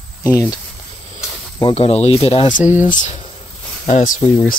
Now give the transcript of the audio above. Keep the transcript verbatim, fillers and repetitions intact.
And we're gonna leave it as is, as we were.